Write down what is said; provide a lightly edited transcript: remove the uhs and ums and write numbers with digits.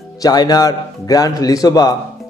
চায়নার গ্র্যান্ড লিসোবা।